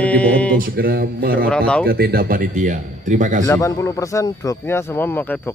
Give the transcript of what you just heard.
Dimohon untuk segera merapat ke tenda panitia. Terima kasih. 80% boxnya semua memakai box.